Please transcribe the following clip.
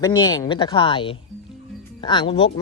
เป็นแง่งเป็นตะข่าย อ่างมันบก.